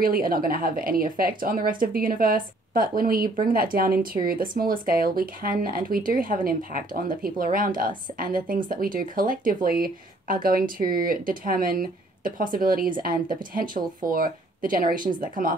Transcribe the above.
Really are not going to have any effect on the rest of the universe. But when we bring that down into the smaller scale, we can and we do have an impact on the people around us, and the things that we do collectively are going to determine the possibilities and the potential for the generations that come